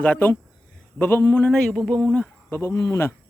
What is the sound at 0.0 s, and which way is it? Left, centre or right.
Speech, left.